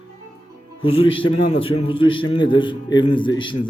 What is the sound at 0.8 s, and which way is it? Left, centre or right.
A man's voice, left.